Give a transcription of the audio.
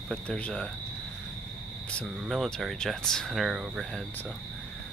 But there's some military jets that are overhead, so.